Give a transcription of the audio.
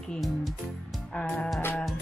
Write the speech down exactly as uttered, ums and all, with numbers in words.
Aking uh,